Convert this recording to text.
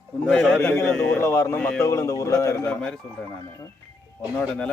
உண்மையிலே இந்த ஊர்ல வரணும், மற்றவங்களும் இந்த ஊர்ல தான் பிறந்த மாதிரி சொல்றேன் நான். உன்னோட நிலை.